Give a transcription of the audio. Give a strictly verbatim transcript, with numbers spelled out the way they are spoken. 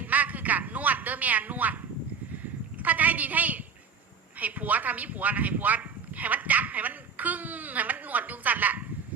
มากคือการนวดเด้อแม่นวด ถ้าจะให้ดีให้ ให้ผัวถ้ามีผัวนะให้ผัว ให้มันจับให้มันครึ่งให้มันนวดอยู่สั่นละ